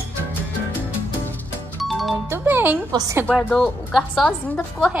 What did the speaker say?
Muito bem, você guardou o carro sozinho, ainda ficou